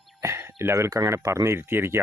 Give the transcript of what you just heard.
ലെവൽക്ക് അങ്ങനെ പറഞ്ഞിരുത്തിയിരിക്കുകയാണ്.